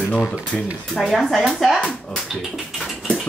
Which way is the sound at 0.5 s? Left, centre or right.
Centre.